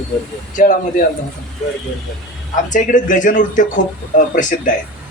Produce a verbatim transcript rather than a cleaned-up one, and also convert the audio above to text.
बर बर खेळामध्ये आला होता. बर बर बर आमच्या इकडे गजनृत्य खूप अ, प्रसिद्ध आहे.